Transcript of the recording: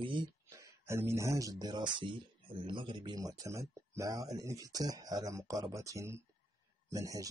المنهاج الدراسي المغربي المعتمد مع الانفتاح على مقاربة منهجية.